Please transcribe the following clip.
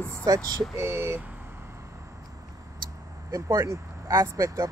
Such a important aspect of